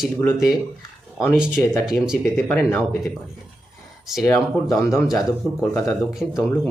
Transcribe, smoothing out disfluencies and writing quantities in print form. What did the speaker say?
সিটগুলোতে অনিশ্চয়তা, টিএমসি পেতে পারে, নাও পেতে পারে। শ্রীরামপুর, দমদম, যাদবপুর, কলকাতা দক্ষিণ, তমলুক,